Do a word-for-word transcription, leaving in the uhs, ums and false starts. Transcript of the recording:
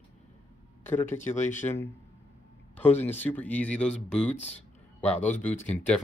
Good articulation. Posing is super easy. Those boots, wow, those boots can definitely